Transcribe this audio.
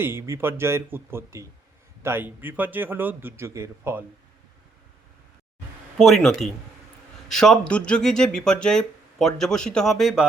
বিপর্যয়ের উৎপত্তি। তাই বিপর্যয় হলো দুর্যোগের ফল। পরিণতি। সব দুর্যোগই যে বিপর্যয়ে পর্যবসিত হবে বা